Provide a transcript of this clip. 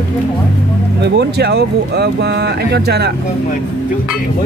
14 triệu vụ anh Tròn Trần ạ.